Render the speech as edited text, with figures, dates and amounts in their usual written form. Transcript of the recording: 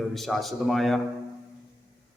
ഒരു ശാശ്വതമായ.